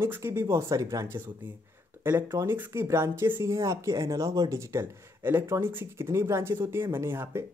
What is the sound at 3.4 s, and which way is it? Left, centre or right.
Speech, right.